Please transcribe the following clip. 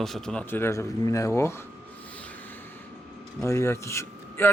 Niosę to na tyle, żeby minęło. No i jakiś.